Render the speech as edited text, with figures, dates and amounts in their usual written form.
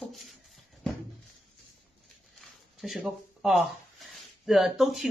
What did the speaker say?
这是个哦，都提。